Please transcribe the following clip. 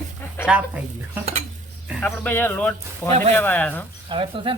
સાફ થઈ ગયું. આપણે ભાઈ લોટ પહોંચી લેવા આવ્યા છો. હવે તો છે ને.